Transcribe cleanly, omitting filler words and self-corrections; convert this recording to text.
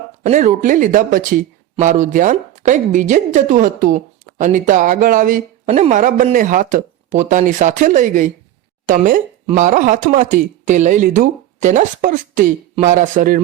અને રોટલી લીધા પછી મારું ધ્યાન કંઈક બીજે જ જતું હતું. અનિતા આગળ આવી અને મારા બંને હાથ પોતાની સાથે લઈ ગઈ. તમે મારા હાથમાંથી તે લઈ લીધું. તેના સ્પર્શથી મારા શરીર.